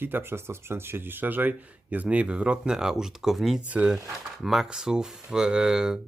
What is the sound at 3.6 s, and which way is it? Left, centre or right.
Speech, right.